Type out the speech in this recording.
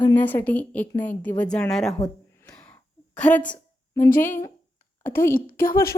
बघण्यासाठी एक ना एक दिवस जाणार आहोत. खरंच म्हणजे आता इतक्या वर्ष.